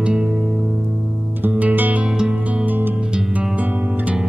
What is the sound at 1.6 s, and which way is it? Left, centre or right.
Music, right.